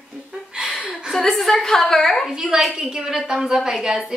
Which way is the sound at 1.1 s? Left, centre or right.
Centre.